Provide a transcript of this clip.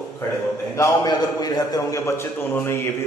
खड़े होते हैं। गांव में अगर कोई रहते होंगे बच्चे तो उन्होंने ये भी